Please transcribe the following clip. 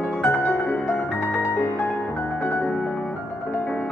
(no speech)